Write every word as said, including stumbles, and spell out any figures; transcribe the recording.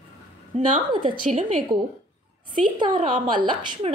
Namada ಚಿಲುಮೆಗೂ Seetharama Lakshmana.